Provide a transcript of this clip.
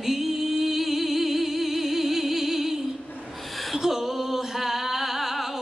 Me. Oh, how.